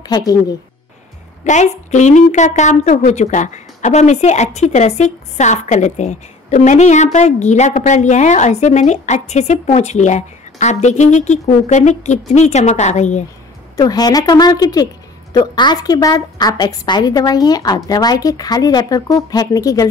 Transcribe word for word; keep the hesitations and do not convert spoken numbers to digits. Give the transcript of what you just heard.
फेंकेंगे। Guys, cleaning का काम तो हो चुका, अब हम इसे अच्छी तरह से साफ कर लेते हैं। तो मैंने यहाँ पर गीला कपड़ा लिया है और इसे मैंने अच्छे से पोंछ लिया है। आप देखेंगे कि कुकर में कितनी चमक आ गई है। तो है ना कमाल की ट्रिक। तो आज के बाद आप एक्सपायरी दवाई है और दवाई के खाली रैपर को फेंकने की गलती।